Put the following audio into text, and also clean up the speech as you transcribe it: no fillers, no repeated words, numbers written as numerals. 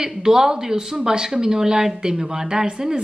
Doğal diyorsun, başka minörler de mi var derseniz.